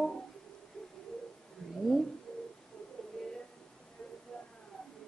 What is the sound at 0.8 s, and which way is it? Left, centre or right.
Owl, centre.